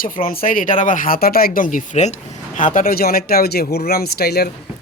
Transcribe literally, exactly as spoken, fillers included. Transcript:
Front side, এটার আবার হাতাটা একদম ডিফারেন্ট। হাতাটা ওই যে অনেকটা ওই যে হুররাম স্টাইলের।